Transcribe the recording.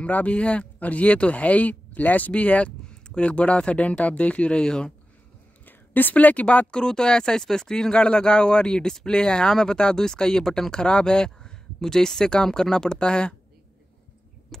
Camera भी है और ये तो है ही, फ्लैश भी है और एक बड़ा सा डेंट आप देख ही रहे हो। डिस्प्ले की बात करूँ तो ऐसा इस पर स्क्रीन गार्ड लगा हुआ और ये डिस्प्ले है। हाँ मैं बता दूँ इसका ये बटन ख़राब है, मुझे इससे काम करना पड़ता है।